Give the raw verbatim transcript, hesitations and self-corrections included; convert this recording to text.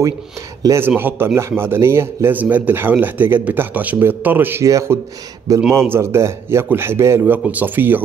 لازم أحط أملاح معدنية، لازم ادي الحيوان الاحتياجات بتاعته عشان ما يضطرش ياخد بالمنظر ده، ياكل حبال وياكل صفيح.